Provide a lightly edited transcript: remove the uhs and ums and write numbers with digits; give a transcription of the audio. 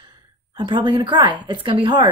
I'm probably going to cry. It's going to be hard.